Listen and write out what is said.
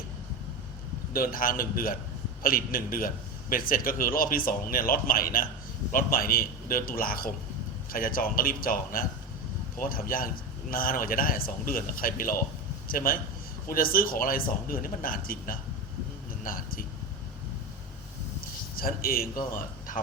เดินทาง1เดือน ผลิต1เดือน เบ็ดเสร็จก็คือรอบที่2เนี่ยล็อตใหม่นะล็อตใหม่นี่เดือนตุลาคม ใครจะจองก็รีบจองนะ เพราะว่าทำยากนานกว่าจะได้2เดือนใครไปรอใช่ไหมคุณจะซื้อของอะไร2เดือนนี่มันนานจริงนะ มันนานจริง ฉันเองก็ทำ